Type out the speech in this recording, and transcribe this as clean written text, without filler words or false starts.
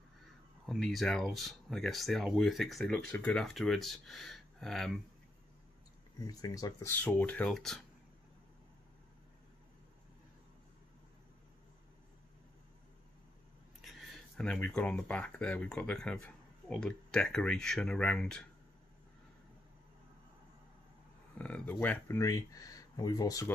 On these elves, I guess they are worth it because they look so good afterwards. Things like the sword hilt. And then we've got on the back there, we've got the kind of all the decoration around the weaponry, and we've also got